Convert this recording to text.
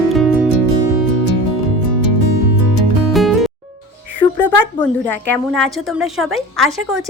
সুপ্রভাত বন্ধুরা, কেমন আছো তোমরা সবাই? আশা করছি।